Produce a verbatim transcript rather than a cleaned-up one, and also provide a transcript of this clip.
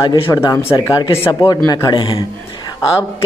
बागेश्वर धाम सरकार के सपोर्ट में खड़े हैं। अब।